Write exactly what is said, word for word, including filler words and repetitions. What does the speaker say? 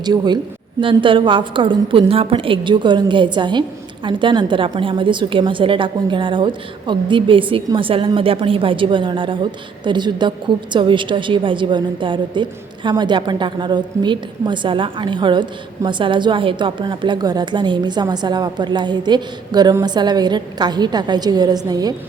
एकजीव होईल. नंतर वाफ काढून पुन्हा आपण एकजीव करून घ्यायचं आहे आणि त्यानंतर आपण ह्यामध्ये सुके मसाले टाकून घेणार आहोत. अगदी बेसिक मसाल्यांमध्ये आपण ही भाजी बनवणार आहोत, तरीसुद्धा खूप चविष्ट अशी ही भाजी बनवून तयार होते. ह्यामध्ये आपण टाकणार आहोत मीठ, मसाला आणि हळद. मसाला जो आहे तो आपण आपल्या घरातला नेहमीचा मसाला वापरला आहे, ते गरम मसाला वगैरे काही टाकायची गरज नाही आहे.